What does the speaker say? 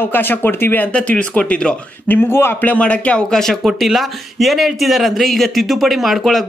ಅವಕಾಶ ಕೊಡ್ತೀವಿ ಅಂತ ತಿಳಿಸ್ಕೊಟ್ಟಿದ್ರು. ನಿಮಗೂ ಅಪ್ಲೈ ಮಾಡೋಕ್ಕೆ ಅವಕಾಶ ಕೊಟ್ಟಿಲ್ಲ. ಏನ್ ಹೇಳ್ತಿದಾರೆ ಅಂದ್ರೆ ಈಗ ತಿದ್ದುಪಡಿ ಮಾಡ್ಕೊಳಕ್.